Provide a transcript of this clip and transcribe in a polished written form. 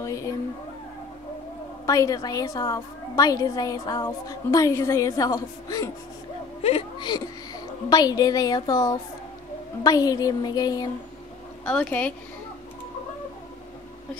Bite him. Bite his ass off. Bite his ass off. Bite his ass off. Bite his ass off. Bite him again. Oh, okay.